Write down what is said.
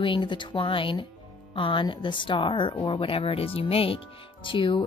The twine on the star or whatever it is you make to